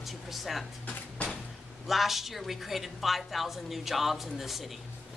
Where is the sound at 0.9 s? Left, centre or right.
Left.